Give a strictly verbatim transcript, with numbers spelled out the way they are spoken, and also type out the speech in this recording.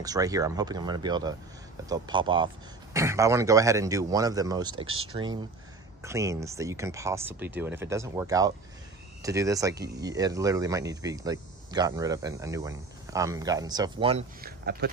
Right here. I'm hoping I'm gonna be able to, that they'll pop off. But I wanna go ahead and do one of the most extreme cleans that you can possibly do. And if it doesn't work out to do this, like it literally might need to be like gotten rid of and a new one um, gotten. So if one, I put